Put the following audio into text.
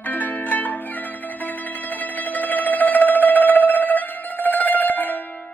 (no speech)